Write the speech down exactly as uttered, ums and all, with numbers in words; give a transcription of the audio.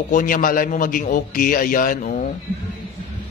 Kuko niya, malay mo maging okay. Ayan, oh.